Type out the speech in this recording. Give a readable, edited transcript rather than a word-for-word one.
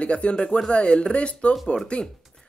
Aplicación recuerda el resto por ti.